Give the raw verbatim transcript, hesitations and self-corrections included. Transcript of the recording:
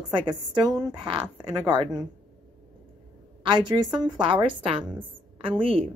Looks like a stone path in a garden. I drew some flower stems and leaves.